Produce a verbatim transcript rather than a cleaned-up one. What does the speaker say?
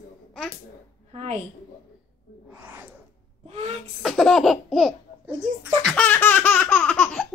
Hi. Dax! Would you stop?